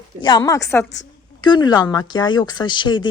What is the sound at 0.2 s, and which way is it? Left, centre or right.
Speech, centre.